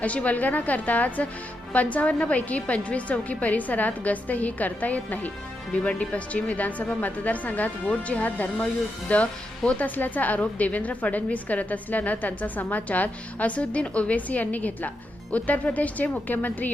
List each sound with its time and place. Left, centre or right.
0.0 s speech: left